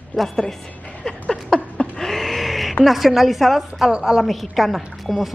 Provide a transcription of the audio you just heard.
Las tres. Nacionalizadas a la mexicana, como